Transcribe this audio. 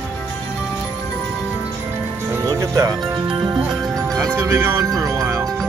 And look at that. That's gonna be gone for a while.